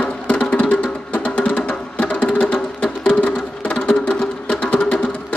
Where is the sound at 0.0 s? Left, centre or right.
Left.